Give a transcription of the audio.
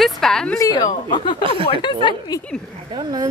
This family, oh. What does that mean? I don't know.